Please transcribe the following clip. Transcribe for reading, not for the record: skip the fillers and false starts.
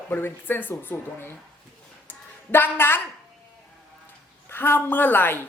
บริเวณเส้นศูนย์สูตรตรงนี้ ดังนั้น ถ้าเมื่อไหร่